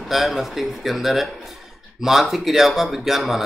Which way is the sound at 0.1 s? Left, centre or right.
Centre.